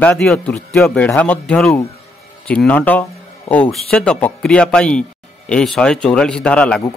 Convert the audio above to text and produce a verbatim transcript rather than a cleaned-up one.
ବିବାଦୀୟ ତୃତୀୟ ବେଢ଼ା ମଧ୍ୟରୁ ଚିହ୍ନଟ ଓ ଉଚ୍ଛେଦ ପ୍ରକ୍ରିୟା ପାଇଁ ଏହି ଶହେ ଚଉରାଳିଶ ଧାରା ଲାଗୁ।